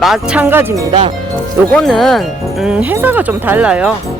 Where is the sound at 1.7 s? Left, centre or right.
Centre.